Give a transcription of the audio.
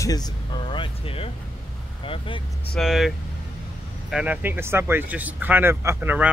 Is right here. Perfect. So, and I think the subway is just kind of up and around.